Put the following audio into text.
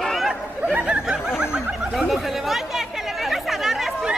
Oye, que le vengas a dar.